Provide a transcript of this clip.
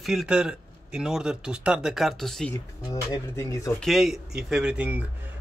Filter in order to start the car to see if everything is okay, if everything.